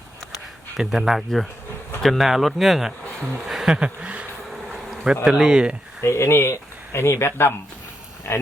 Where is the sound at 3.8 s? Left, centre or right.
Centre.